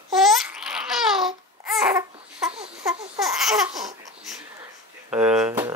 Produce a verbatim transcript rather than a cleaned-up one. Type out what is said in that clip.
Uh.